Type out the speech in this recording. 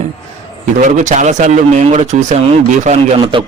ఇదివరకు చాలాసార్లు మేము కూడా చూసాము బీఫార్మ్కి ఏమన్నా తక్కువ.